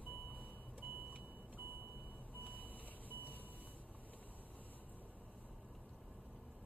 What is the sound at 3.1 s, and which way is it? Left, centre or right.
Vehicle, right.